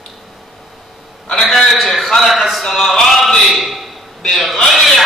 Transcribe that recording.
અને કહે છે ખલક સમાવાતિ બિગૈર.